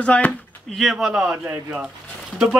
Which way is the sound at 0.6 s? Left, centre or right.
Centre.